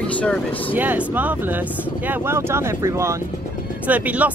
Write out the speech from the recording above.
Service. Yeah, it's marvellous. Yeah, well done everyone. So there'd be lots.